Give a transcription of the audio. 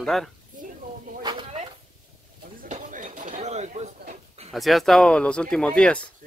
Así se pone, se aclara después. Así ha estado los últimos días.